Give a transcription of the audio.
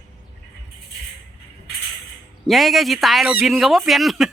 ใหญ่ใกล้สิตายเราบินก็บ่เปลี่ยน